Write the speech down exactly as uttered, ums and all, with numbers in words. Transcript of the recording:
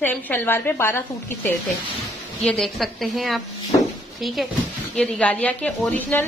Same salwar में बारह suit की सेट है, ये देख सकते हैं आप, ठीक है। ये रिगालिया के ओरिजिनल।